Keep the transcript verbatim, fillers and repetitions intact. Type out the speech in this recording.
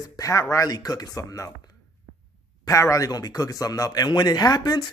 Pat Riley cooking something up. Pat Riley gonna be cooking something up. And when it happens,